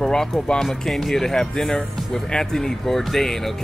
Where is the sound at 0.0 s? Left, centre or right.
Centre.